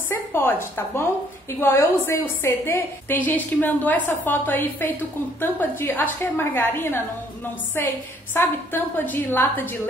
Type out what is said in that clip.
Você pode, tá bom? Igual eu usei o CD, tem gente que mandou essa foto aí feito com tampa de, acho que é margarina, não sei, sabe? Tampa de lata de